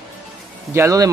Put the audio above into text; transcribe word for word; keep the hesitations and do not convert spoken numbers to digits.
Ya lo demás.